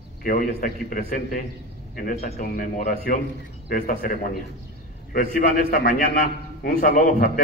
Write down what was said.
Que hoy está aquí presente en esta conmemoración de esta ceremonia. Reciban esta mañana un saludo fraterno.